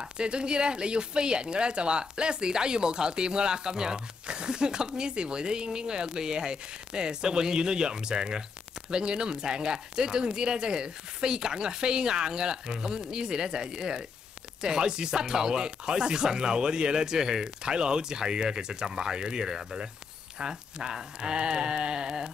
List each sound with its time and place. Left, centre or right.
0.2 s speech: right